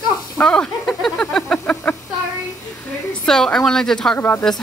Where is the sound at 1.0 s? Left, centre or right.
Centre.